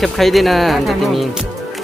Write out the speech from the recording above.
Save khai de na, anda timing.